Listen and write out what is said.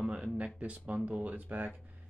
Nectus bundle is back.